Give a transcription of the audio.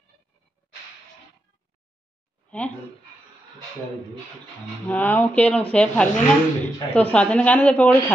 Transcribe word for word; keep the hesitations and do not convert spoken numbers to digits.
हैं? हाँ, वो केलों सेब खा रहे थे ना, तो साथ ने कहा ना जब पकौड़ी खा।